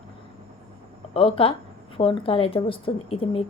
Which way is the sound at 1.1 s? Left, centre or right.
Left.